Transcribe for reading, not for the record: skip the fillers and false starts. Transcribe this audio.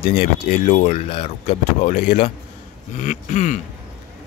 الدنيا بتقل والركاب بتبقى قليلة.